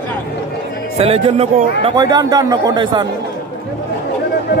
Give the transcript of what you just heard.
Sele jël na ko, da koy daan, daan na ko ndeysaan.